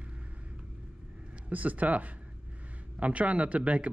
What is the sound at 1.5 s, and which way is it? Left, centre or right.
Speech, right.